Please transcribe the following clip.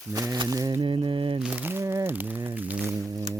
Na, na, na.